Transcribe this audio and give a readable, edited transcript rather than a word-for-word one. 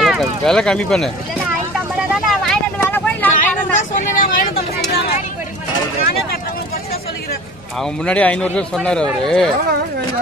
விலை கம்மி பண்ணு. அவன் முன்னாடி 500 தான் சொன்னார் அவரு.